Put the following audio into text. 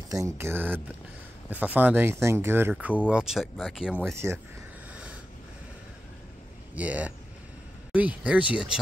Anything good, but if I find anything good or cool, I'll check back in with you. Yeah. There's you a